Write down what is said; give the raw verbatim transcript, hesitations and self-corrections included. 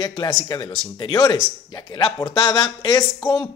Clásica de los interiores, ya que la portada es